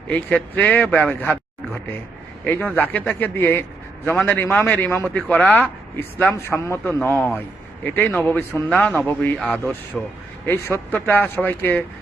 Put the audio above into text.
এই ক্ষেত্রে ব্যাঘাত ঘটে। এই জন্য যাকে তাকে দিয়ে জমানার ইমামের ইমামতি করা ইসলাম সম্মত নয়। এটাই নববী সুন্নাহ, নববী আদর্শ। এই সত্যটা সবাইকে।